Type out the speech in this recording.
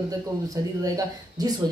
तक शरीर रहेगा, जिस वजह।